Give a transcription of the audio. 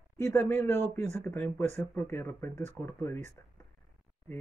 Y también luego piensa que también puede ser porque de repente es corto de vista.